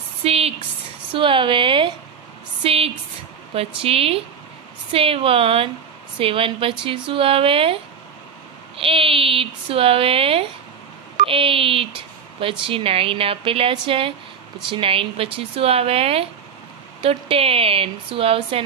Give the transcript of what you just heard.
Six. શું આવે? Six. પછી સેવન. સેવન પછી શું આવે? એઇટ. શું આવે? એઇટ. પછી નાઇન આપેલા છે. પછી નાઇન પછી શું આવે? તો 10. શું આવશે?